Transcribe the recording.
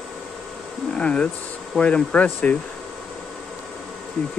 Yeah, that's quite impressive. You